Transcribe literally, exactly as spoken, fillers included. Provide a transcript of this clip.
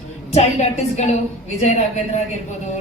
Child ಆರ್ಟಿಸ್ಟ್ಗಳು Vijay Raghavendra ಆಗಿರ್ಬೋದು.